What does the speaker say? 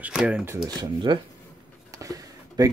Let's get into the Sunzer. Big